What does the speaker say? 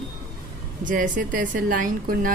जैसे तैसे लाइन को ना।